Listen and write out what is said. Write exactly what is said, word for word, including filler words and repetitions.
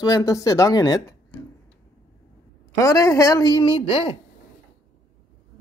Went to sit down in it. How the hell he meet there?